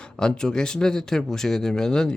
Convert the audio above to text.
안쪽에 실내 디테일 보시게 되면은